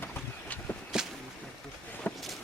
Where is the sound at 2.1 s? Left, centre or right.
Left.